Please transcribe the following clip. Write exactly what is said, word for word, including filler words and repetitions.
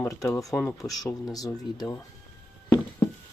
Номер телефону пишу внизу відео.